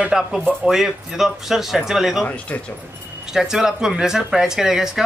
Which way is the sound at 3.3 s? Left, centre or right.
Centre.